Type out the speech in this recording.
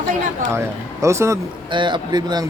Okay na po. Ayan. So, sunod, upgrade mo na lang.